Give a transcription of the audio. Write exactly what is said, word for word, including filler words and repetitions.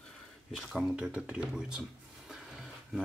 если кому-то это требуется.